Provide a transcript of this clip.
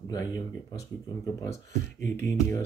जाइए उनके पास, क्योंकि उनके पास 18 ईयर्स।